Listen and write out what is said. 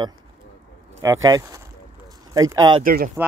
Okay. Hey, there's a flower.